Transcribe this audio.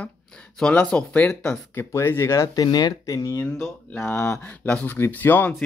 Son las ofertas que puedes llegar a tener teniendo la suscripción.